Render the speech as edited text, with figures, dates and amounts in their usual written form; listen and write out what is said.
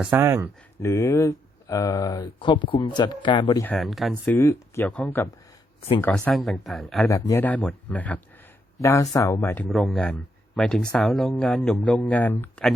สร้าง หรือ ควบคุมจัดการบริหารการซื้อเกี่ยวข้องกับสิ่งก่อสร้างต่างๆอะไรแบบนี้ได้หมดนะครับ ดาวเสาร์หมายถึงโรงงาน หมายถึงสาวโรงงานหนุ่มโรงงานอัน